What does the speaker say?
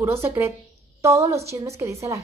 Se cree todos los chismes que dice la